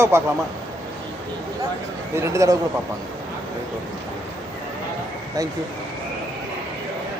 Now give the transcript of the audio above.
பார்க்கலாமா? இது ரெண்டு தடவை கூட பார்ப்பாங்க. Thank you.